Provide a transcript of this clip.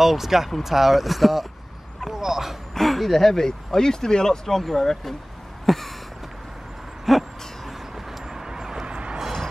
Old scaffold tower at the start. Oh, these are heavy. I used to be a lot stronger, I reckon.